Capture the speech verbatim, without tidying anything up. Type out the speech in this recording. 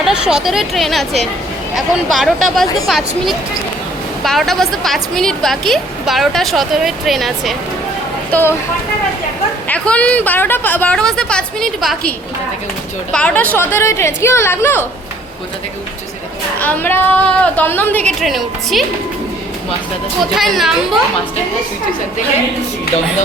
বারোটা সতেরোয় ট্রেন আছে। এখন বারোটা বাজতে পাঁচ মিনিট, বারোটা বাজতে পাঁচ মিনিট বাকি, বারোটা সতেরোয় ট্রেন আছে। তো এখন বারোটা বারোটা বাজতে পাঁচ মিনিট বাকি, বারোটা সতেরোয় ট্রেন। কী হলো, লাগলো? কোথা থেকে উঠছো সেটা? আমরা দমদম থেকে ট্রেনে উঠছি। কোথায় নামবো? মাস্টার থেকে দমদম।